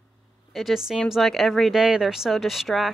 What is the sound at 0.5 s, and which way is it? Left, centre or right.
Speech, centre.